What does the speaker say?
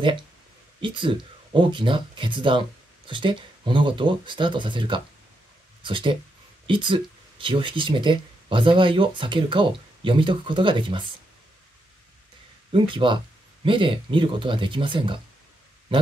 で、いつ大きな決断、そして物事をスタートさせるか、そしていつ気を引き締めて災いを避けるかを読み解くことができます。運気は目で見ることはできませんが、